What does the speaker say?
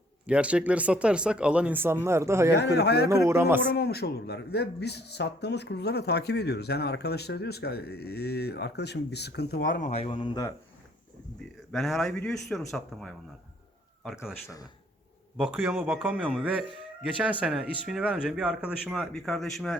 Gerçekleri satarsak alan insanlar da hayal Yani kırıklığına uğramaz. Uğramamış olurlar. Ve biz sattığımız kuzuları takip ediyoruz. Yani arkadaşlar diyoruz ki arkadaşım bir sıkıntı var mı hayvanında? Ben her ay video istiyorum sattığım hayvanlardan. Arkadaşlardan. Bakıyor mu bakamıyor mu? Ve geçen sene ismini vermeyeceğim bir arkadaşıma, bir kardeşime.